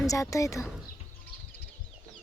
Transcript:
जातोय तो.